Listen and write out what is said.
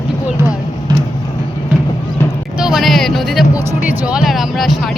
কি বলবো আর, তো মানে নদীতে প্রচুরই জল, আর আমরা শাড়ি।